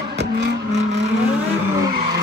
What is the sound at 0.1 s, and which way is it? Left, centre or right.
Vehicle, right.